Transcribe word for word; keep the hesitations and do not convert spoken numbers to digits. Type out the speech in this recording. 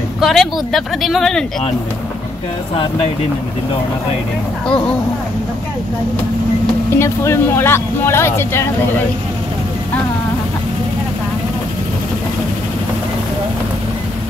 കുറെ ബുദ്ധപ്രതിമകളുണ്ട്. ആ ഉണ്ട്. ഒക്കെ സാറിന്റെ ഐഡിയ തന്നെയാണ്, ഇതിന്റെ ഓണറുടെ ഐഡിയ. ഓ ഓ പിന്നെ ഫുൾ മുള മുള വെച്ചിട്ടാണ് പരിപാടി. ആ.